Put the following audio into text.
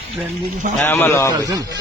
હા, મળો.